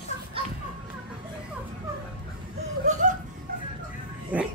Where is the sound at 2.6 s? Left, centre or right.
Right.